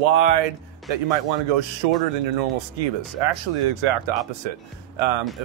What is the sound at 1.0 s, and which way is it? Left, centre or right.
Speech, right.